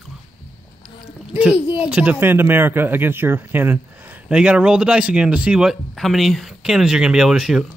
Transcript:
To defend America against your cannon. Now you got to roll the dice again to see how many cannons you're going to be able to shoot.